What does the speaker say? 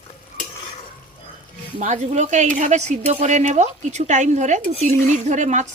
মাছগুলোকে এইভাবে সিদ্ধ করে নেব কিছু টাইম ধরে, 2-3 মিনিট ধরে মাছ।